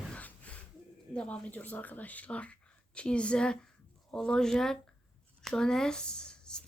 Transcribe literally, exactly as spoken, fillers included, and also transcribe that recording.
Devam ediyoruz arkadaşlar. Çize, Holojek, Jones.